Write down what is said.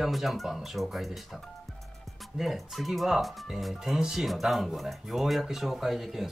アムジャンパーの紹介でした。で、次は、10C のダウンをね、ようやく紹介できるんです。